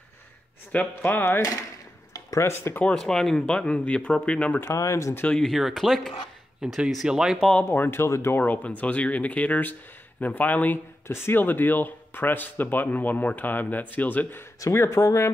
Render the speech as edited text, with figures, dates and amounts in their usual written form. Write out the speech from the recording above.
Step 5, press the corresponding button the appropriate number of times until you hear a click, until you see a light bulb, or until the door opens. Those are your indicators. And then finally, to seal the deal, press the button one more time and that seals it. So we are programmed.